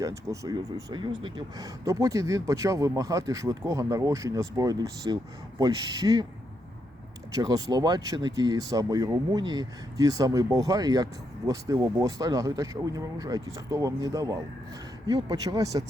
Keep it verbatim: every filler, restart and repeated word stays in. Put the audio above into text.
Радянського Союзу і союзників, то потім він почав вимагати швидкого нарощення збройних сил Польщі, Чехословаччини, тієї самої Румунії, тієї самої Болгарії, як властиво було Сталіну, говорить: "А що ви не вооружаєтесь, хто вам не давав?" І от почалася.